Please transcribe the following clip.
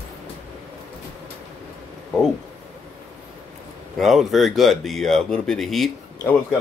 Oh, that was very good. The little bit of heat. That one's got